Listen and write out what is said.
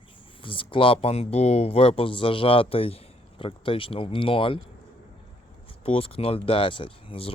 Клапан був випуск зажатий практично в 0, впуск 0,10.